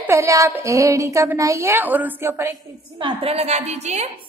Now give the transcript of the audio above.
पहले आप ए एड़ी का बनाइए और उसके ऊपर एक तिरछी मात्रा लगा दीजिए।